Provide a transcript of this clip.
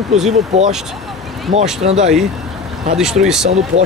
Inclusive o poste, mostrando aí a destruição do poste.